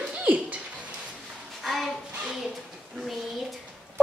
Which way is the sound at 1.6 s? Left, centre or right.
Centre.